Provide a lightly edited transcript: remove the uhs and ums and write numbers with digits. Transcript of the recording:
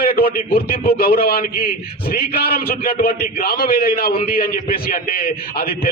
గుర్తింపు గౌరవానికి శ్రీకారం చుట్టినటువంటి గ్రామం ఏదైనా ఉంది అని చెప్పేసి అంటే అది.